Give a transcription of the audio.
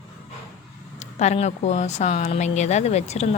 பாருங்கள், நம்ம இங்கே ஏதாவது வச்சுருந்தோம்.